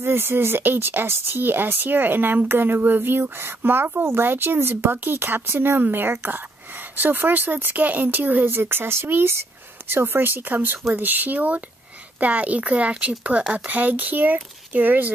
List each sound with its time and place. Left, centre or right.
0.0 s speech: right
5.8 s speech: right
8.5 s speech: right
13.5 s speech: right